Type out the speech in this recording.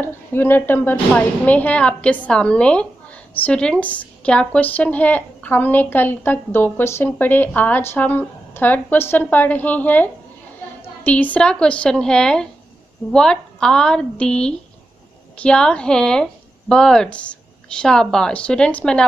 Unit number 5 में है आपके सामने। स्टूडेंट्स, क्या क्वेश्चन है? हमने कल तक दो क्वेश्चन पढ़े, आज हम थर्ड क्वेश्चन पढ़ रहे हैं। तीसरा क्वेश्चन है, what are the, क्या हैं बर्ड्स। शाबाश स्टूडेंट्स, मैंने।